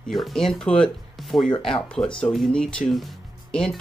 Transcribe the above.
Your input for your output. So you need to input.